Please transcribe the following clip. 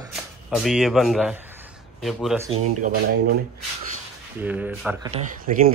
अभी ये बन रहा है, ये पूरा सीमेंट का बना है इन्होंने, ये करकट है लेकिन।